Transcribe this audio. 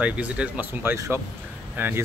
I visited Masum Bhai's shop and he's